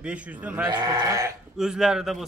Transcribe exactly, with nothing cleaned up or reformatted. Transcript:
besh yuzdan mana shu qo'chqor o'zlarida bo'lsa.